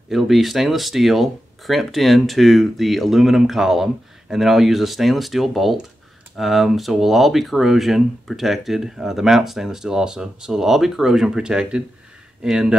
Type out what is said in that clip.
It'll be stainless steel crimped into the aluminum column, and then I'll use a stainless steel bolt. So we'll all be corrosion protected, the mount stainless steel also. So it'll all be corrosion protected. And